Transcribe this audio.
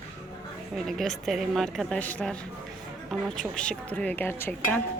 Böyle göstereyim arkadaşlar. Ama çok şık duruyor gerçekten.